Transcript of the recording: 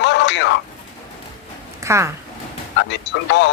บิดพี่น้อง ค่ะ อันนี้คุณพ่อ